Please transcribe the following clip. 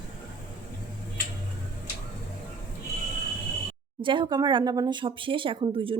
যাই হোক, আমার রান্নাবান্না সব শেষ। এখন দুইজন।